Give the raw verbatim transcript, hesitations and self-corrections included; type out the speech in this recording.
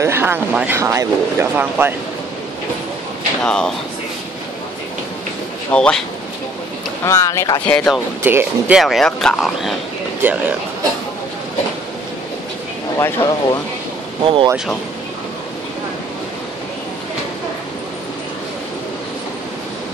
坑同埋太湖就翻歸，就冇嘅。咁啊，呢架車都唔知唔知有幾多架啊？唔知有幾多架。有位坐都好啊，我冇位坐。